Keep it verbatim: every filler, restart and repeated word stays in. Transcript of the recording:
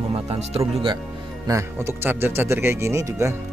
Memakan strom juga. Nah, untuk charger-charger kayak gini juga.